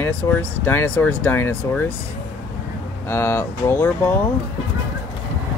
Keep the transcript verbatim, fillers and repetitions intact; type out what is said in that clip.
Dinosaurs, dinosaurs, dinosaurs. Uh, rollerball.